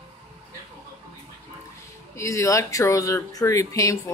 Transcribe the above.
These electrodes are pretty painful.